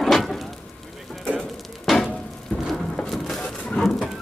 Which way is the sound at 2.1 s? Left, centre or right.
Centre.